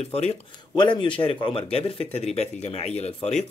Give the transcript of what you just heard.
للفريق، ولم يشارك عمر جابر في التدريبات الجماعية للفريق.